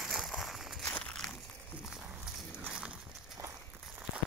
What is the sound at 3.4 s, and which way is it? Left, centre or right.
Walk, right.